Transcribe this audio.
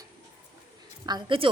മക്കൾക്ക്.